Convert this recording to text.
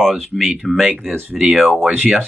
Caused me to make this video was yesterday.